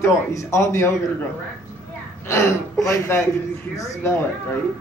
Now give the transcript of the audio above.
Don't. He's on the elevator going like that because you can smell it, right?